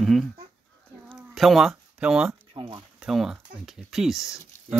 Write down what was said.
평화, 평화, 평화. 평화. Okay, peace.